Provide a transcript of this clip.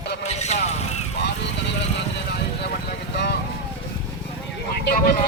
ಪ್ರಯುಕ್ತ ಭಾರಿ ದನಗಳ ಜಾತ್ರೆಯನ್ನು ಆಯೋಜನೆ ಮಾಡಲಾಗಿತ್ತು. ಉತ್ತಮ.